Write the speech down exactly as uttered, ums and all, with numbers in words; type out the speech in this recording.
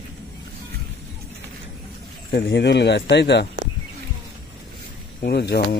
ধেঁদুল গাছ, তাই তো? পুরো জঙ্গল।